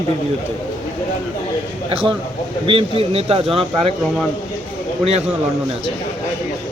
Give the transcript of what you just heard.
বিরুদ্ধে। এখন বিএনপির নেতা জনাব তারেক রহমান, উনি এখনও লন্ডনে আছেন।